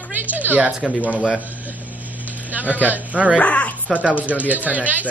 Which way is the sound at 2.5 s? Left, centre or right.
Right.